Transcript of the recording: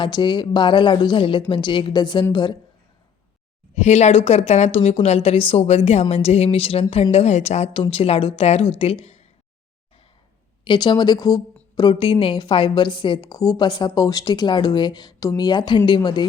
माझे 12 लाडू झालेले आहेत, म्हणजे एक डझनभर. हे लाडू करताना तुम्ही कुणाला तरी सोबत घ्या, म्हणजे हे मिश्रण थंड व्हायच्या आत तुमचे लाडू तयार होतील. याच्यामध्ये खूप प्रोटीन आहे, फायबर्स आहेत, खूप असा पौष्टिक लाडू आहे. तुम्ही या थंडीमध्ये.